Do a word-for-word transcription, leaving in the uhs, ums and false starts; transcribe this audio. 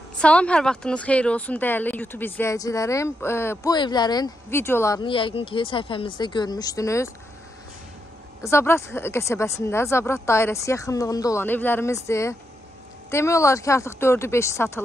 Salam, hər vaxtınız xeyir olsun dəyərli YouTube izləyicilərim. Bu evlərin videolarını yəqin ki, səhifəmizdə görmüşdünüz. Zabrat qəsəbəsində, Zabrat dairəsi yaxınlığında olan evlərimizdir. Demək olar ki, artıq dördü beş satılıb.